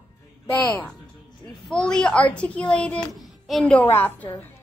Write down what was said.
Bam! The fully articulated Indoraptor.